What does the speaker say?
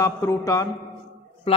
Of proton.